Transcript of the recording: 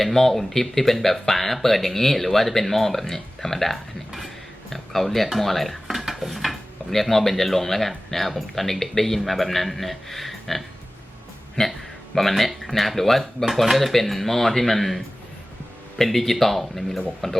เป็นหม้ออุ่นทิพย์ที่เป็นแบบฝาเปิดอย่างนี้ หรือว่าจะเป็นหม้อแบบนี้ธรรมดาเนี่ย นะครับเขาเรียกหม้ออะไรล่ะ ผมเรียกหม้อเบญจรงค์แล้วกันนะครับผมตอนเด็กๆได้ยินมาแบบนั้นนะ เนี่ยประมาณนี้นะครับหรือว่าบางคนก็จะเป็นหม้อที่มัน เป็นดิจิตอลมีระบบ control.